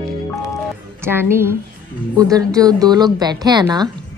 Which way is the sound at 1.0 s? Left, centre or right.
Centre.